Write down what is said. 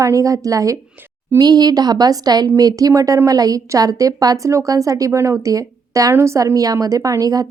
पाणी घातलं आहे. मी ही ढाबा स्टाईल मेथी मटर मलाई 4 ते 5 लोकांसाठी बनवते, त्यानुसार मी यामध्ये पाणी घातलं.